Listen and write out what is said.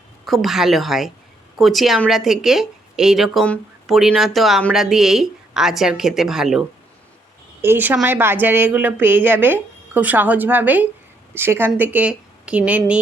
খুব ভালো হয়। কচি আমড়া থেকে এই রকম পরিণত আমড়া দিয়েই আচার খেতে ভালো। এই সময় বাজারে এগুলো পেয়ে যাবে খুব সহজভাবেই, সেখান থেকে কিনে নিয়ে।